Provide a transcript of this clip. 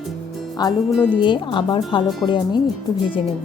আলুগুলো দিয়ে আবার ভালো করে আমি একটু ভেজে নেব।